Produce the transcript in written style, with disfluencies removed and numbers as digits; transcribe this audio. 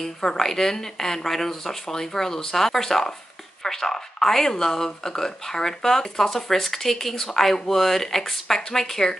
For Raiden, and Raiden also starts falling for Alosa. First off, I love a good pirate book. It's lots of risk taking, so I would expect my character